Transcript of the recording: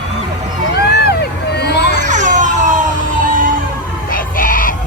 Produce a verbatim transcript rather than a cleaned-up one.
Wow!